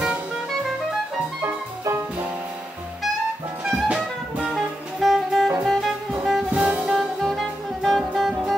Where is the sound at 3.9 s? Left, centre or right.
Centre.